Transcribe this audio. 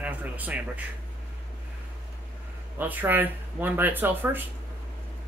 After the sandwich. Let's try one by itself first.